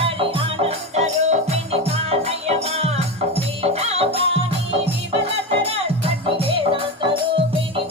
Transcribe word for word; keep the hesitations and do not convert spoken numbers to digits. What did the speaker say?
ఆనంద రూపిణి పాలయ మాం. వీణాపాణి విమల సరస్వతి వేదాంత రూపిణి.